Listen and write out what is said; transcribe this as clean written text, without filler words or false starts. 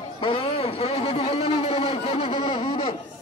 अरे सुरेश शेट्टी बोलना नहीं मेरे भाई, चेयरमैन साहब।